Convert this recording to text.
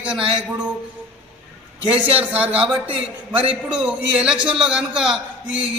నాయకుడు కేసీఆర్ సార్ కాబట్టి మరి ఇప్పుడు ఈ ఎలక్షన్లో కనుక ఈ